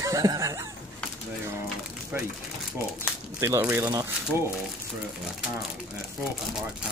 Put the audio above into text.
They are fake, but They look real enough. 4 for £1, 4 for £5.